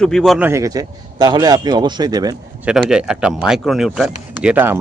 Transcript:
বিবর্ণ হয়ে গেছে, তাহলে আপনি অবশ্যই দেবেন, সেটা হচ্ছে একটা মাইক্রোনিউট্রিয়েন্ট, যেটা।